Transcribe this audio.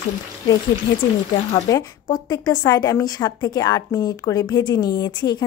রেখে ভেজে নিতে হবে। প্রত্যেকটা সাইড আমি 7 থেকে 8 মিনিট করে ভেজে নিয়েছি। এখানে।